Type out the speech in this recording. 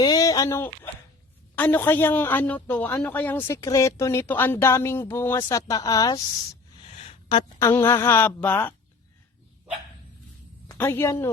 Eh, ano kayang ano to? Ano kayang sekreto nito? Ang daming bunga sa taas at ang hahaba. Ayan.